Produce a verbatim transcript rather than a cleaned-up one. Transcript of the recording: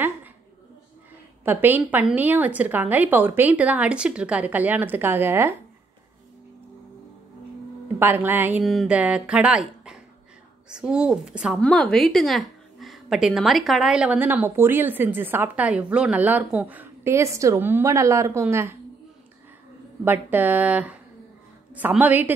இப்போ பெயிண்ட் பண்ணியும் வச்சுருக்காங்க. இப்போ அவர் பெயிண்ட்டு தான் அடிச்சிட்ருக்காரு கல்யாணத்துக்காக. பாருங்களேன், இந்த கடாய் சூ செம்ம வெயிட்டுங்க. பட் இந்த மாதிரி கடாயில் வந்து நம்ம பொரியல் செஞ்சு சாப்பிட்டா எவ்வளோ நல்லாயிருக்கும், டேஸ்ட்டு ரொம்ப நல்லாயிருக்குங்க. பட்டு செம்ம வெயிட்டு.